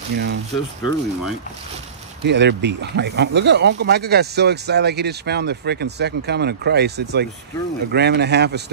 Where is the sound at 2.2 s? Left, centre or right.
Right.